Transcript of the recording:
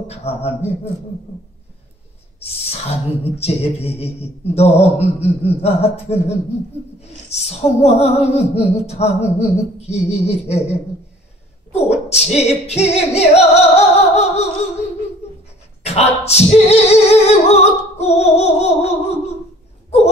가며 산제비 넘나드는 성황당길에 꽃이 피면 같이 웃고.